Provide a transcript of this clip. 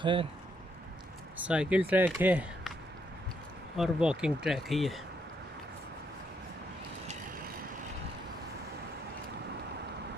खैर cycle track है और वॉकिंग ट्रैक है ये।